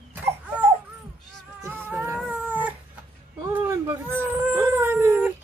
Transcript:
She spits a little bit out. Hold on, Buckets. Hold on, baby.